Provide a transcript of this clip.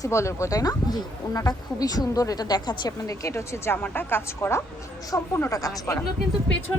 বলের উপর, তাই না? জি। ওড়নাটা খুবই সুন্দর, এটা দেখাচ্ছি আপনাদেরকে। এটা হচ্ছে জামাটা কাজ করা, সম্পূর্ণটা কাজ করা। এগুলো কিন্তু পেছনে।